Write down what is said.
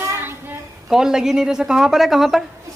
Call लगी नहीं रही। कहाँ पर है, कहाँ पर?